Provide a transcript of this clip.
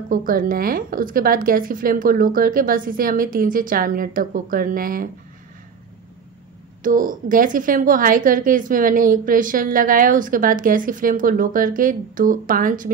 Cook करना है। उसके बाद गैस की फ्लेम को लो करके बस इसे हमें 3 से 4 मिनट तक कुक करना है। तो गैस की फ्लेम को हाई करके इसमें मैंने एक प्रेशर लगाया। उसके बाद गैस की फ्लेम को लो करके 2-5।